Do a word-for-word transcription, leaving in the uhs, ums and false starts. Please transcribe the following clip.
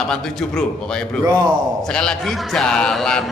delapan tujuh, bro, pokoknya, bro. Yo. Sekali lagi, Jalan.